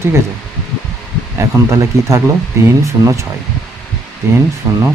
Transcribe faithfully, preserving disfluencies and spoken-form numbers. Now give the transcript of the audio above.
ঠিক আছে? এখন তাহলে কি থাকলো? তিন শূন্য ছয়, তিন শূন্য।